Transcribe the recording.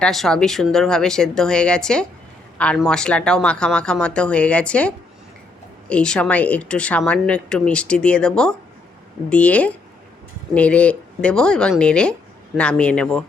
সবই সুন্দরভাবে সেদ্ধ হয়ে গেছে আর মশলাটাও মাখা মাখা মতো হয়ে গেছে। এই সময় একটু সামান্য একটু মিষ্টি দিয়ে দেবো, দিয়ে নেড়ে দেবো এবং নেড়ে নামিয়ে নেব।